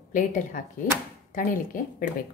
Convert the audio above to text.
ಪ್ಲೇಟಲ್ಲಿ ಹಾಕಿ ತಣಿಲಿಕ್ಕೆ ಬಿಡಬೇಕು.